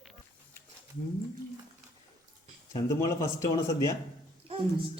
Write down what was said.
ചന്തുമോളെ first Onasadya.